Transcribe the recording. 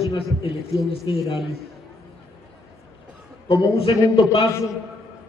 Elecciones federales. Como un segundo paso,